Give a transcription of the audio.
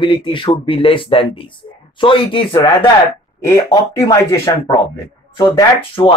Should be less than this. So it is rather a optimization problem. So that's why.